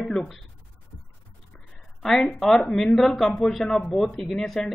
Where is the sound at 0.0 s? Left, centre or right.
Centre.